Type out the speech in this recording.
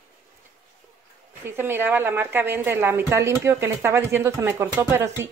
Sí se miraba la marca, ven, de la mitad limpio que le estaba diciendo, se me cortó, pero sí.